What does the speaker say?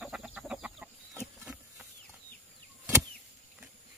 (no speech)